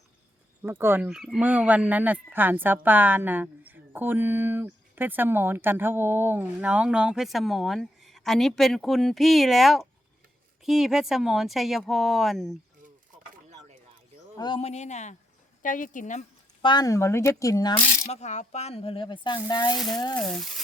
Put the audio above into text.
เมื่อก่อนเมื่อวันนั้นน่ะผ่านสาปานน่ะ คุณเพชรสมรกันทวงศ์น้องน้องเพชรสมรอันนี้เป็นคุณพี่แล้ว พี่เพชรสมรชัยพร ขอบคุณเราหลายๆเด้อ เออเมื่อนี้นะเจ้าจะกินน้ำปั้นบ่หรือจะกินน้ำมะพร้าวปั้นเพอเหลือไปสร้างได้เด้อ